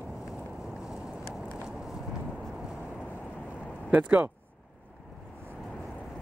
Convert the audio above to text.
Let's go.